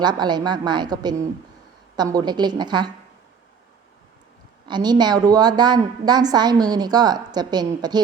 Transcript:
รับอะไรมากมายก็เป็น ตำบลเล็กๆนะคะ อันนี้แนวรั้วด้านซ้ายมือนี่ก็จะเป็นประเทศ